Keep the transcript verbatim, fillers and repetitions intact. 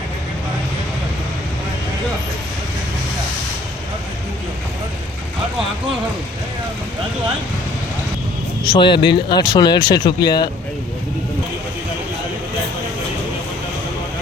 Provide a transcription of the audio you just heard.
Soybean આઠસો ને અડસઠ રૂપિયા.